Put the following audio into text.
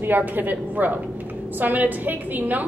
Be our pivot row. So I'm going to take the number